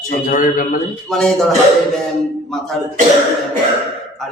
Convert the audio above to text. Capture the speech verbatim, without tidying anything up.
সব ধরনের ব্যায়াম মানে? মানে ধর হাতের ব্যায়াম, মাথার ব্যায়াম। আর।